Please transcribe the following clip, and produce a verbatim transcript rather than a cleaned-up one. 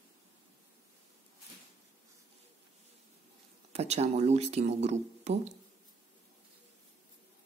Facciamo l'ultimo gruppo.